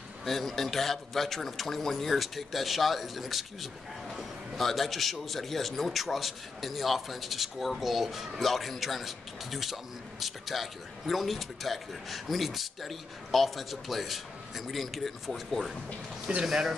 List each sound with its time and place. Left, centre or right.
0.2 s a man's voice: centre